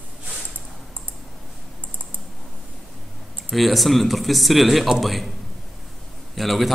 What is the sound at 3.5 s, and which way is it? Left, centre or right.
Speech, centre.